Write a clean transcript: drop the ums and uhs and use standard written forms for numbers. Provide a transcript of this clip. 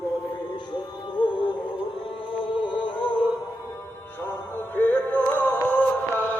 বলে সম্মুখে।